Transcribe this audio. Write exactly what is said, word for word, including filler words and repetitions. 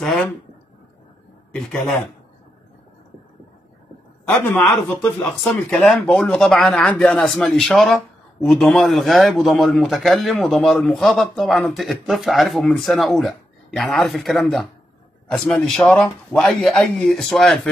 أقسام الكلام. قبل ما اعرف الطفل أقسام الكلام بقول له طبعا أنا عندي أنا أسماء الإشارة وضمائر الغائب وضمائر المتكلم وضمائر المخاطب. طبعا الطفل عارفهم من سنة أولى، يعني عارف الكلام ده، أسماء الإشارة. واي اي سؤال في.